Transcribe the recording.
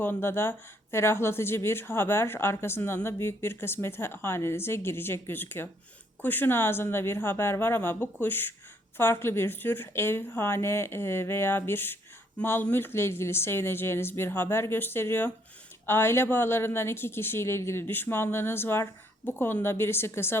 Konuda da ferahlatıcı bir haber, arkasından da büyük bir kısmet hanenize girecek gözüküyor. Kuşun ağzında bir haber var ama bu kuş farklı bir tür, ev, hane veya bir mal mülkle ilgili sevineceğiniz bir haber gösteriyor. Aile bağlarından iki kişiyle ilgili düşmanlığınız var. Bu konuda birisi kısa